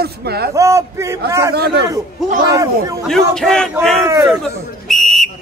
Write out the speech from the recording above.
Copy Matthew. You can't answer the.